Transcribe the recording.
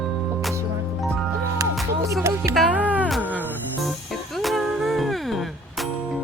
걷기 시원할 것 같은데. 어, 수국이다. 예쁘다.